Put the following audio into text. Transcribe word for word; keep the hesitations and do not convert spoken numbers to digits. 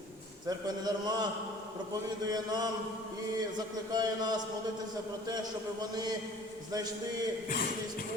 Церква не дарма проповідує нам і закликає нас молитися про те, щоб вони знайшли вічний спокій.